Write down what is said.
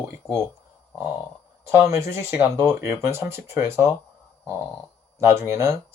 있고 처음에 휴식 시간도 1분 30초에서 나중에는